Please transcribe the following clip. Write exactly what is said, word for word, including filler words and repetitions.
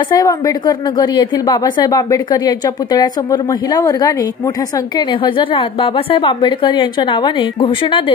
बाबासाहेब आंबेडकर नगर येथील बाबासाहेब आंबेडकर यांच्या पुतळ्यासमोर महिला वर्गाने मोठ्या संख्येने हजर राहत बाबासाहेब आंबेडकर यांच्या नावाने घोषणा देत.